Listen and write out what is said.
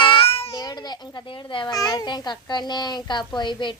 దేవుడి దేవాలయం అయితే ఇంకా అక్కడనే ఇంకా పొయ్యి పెట్టి.